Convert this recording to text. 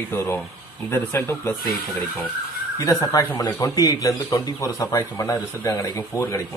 வரும். இந்த ரிசல்ட்டும் +8 கிடைக்கும். இதை சப்ராக்ஷன் பண்ணி 28ல இருந்து 24 சப்ராக்ஷன் பண்ணா ரிசல்ட் கிடைக்கும், 4 கிடைக்கும்.